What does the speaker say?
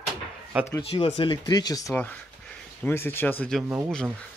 Отключилось электричество. Мы сейчас идем на ужин.